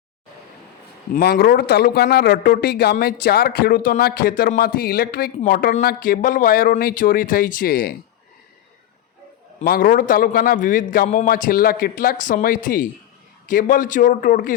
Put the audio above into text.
માંગરોળ તાલુકાના રટોટી ગામે ચાર ખેડૂતોના ખેતરમાંથી ઇલેક્ટ્રિક મોટરના કેબલ વાયરોની ચોરી થઈ છે. માંગરોળ તાલુકાના વિવિધ ગામોમાં છેલ્લા કેટલાક સમયથી કેબલ ચોર ટોળકી.